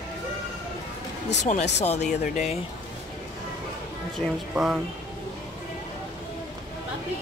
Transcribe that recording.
This one I saw the other day. James Bond.